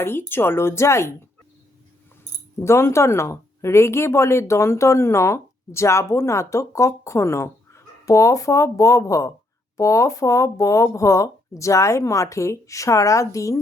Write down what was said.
চলো যাই। দন্তন্য, রেগে বলে দন্তন্য, যাব না তো কক্ষনো। প ফ ব ভ, প ফ ব ভ, যায় মাঠে সারা দিন।